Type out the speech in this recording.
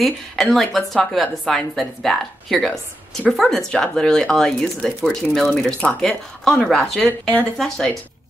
And like, let's talk about the signs that it's bad. Here goes. To perform this job, literally all I use is a 14 millimeter socket on a ratchet and a flashlight.